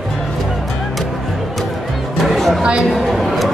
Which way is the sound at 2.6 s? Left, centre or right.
Centre.